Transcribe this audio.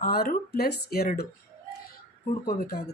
6 plus 2 ಕೂಡ್ಕೋಬೇಕಾಗುತ್ತೆ.